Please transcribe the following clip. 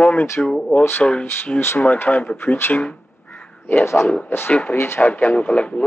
Want me to also use some of my time for preaching? Yes, unless you preach, how can you collect money?